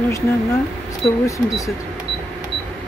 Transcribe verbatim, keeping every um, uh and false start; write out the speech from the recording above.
Умноженное на сто восемьдесят.